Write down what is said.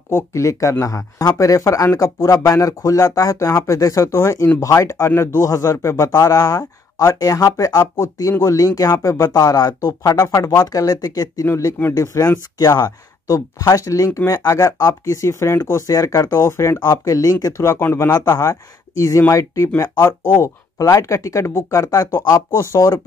को क्लिक करना है। यहाँ पे रेफर अर्न का पूरा बैनर खुल जाता है। तो यहाँ पे देख सकते हो इनवाइट अर्नर 2000 रुपये बता रहा है और यहाँ पे आपको 3 गो लिंक यहाँ पे बता रहा है। तो फटाफट बात कर लेते कि तीनों लिंक में डिफरेंस क्या है। तो फर्स्ट लिंक में अगर आप किसी फ्रेंड को शेयर करते हो, फ्रेंड आपके लिंक के थ्रू अकाउंट बनाता है इजी माई ट्रिप में और वो फ्लाइट का टिकट बुक करता है तो आपको 100 रुपये।